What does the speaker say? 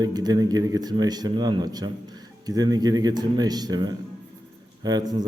Gideni geri getirme işlemini anlatacağım. Gideni geri getirme işlemi hayatınızda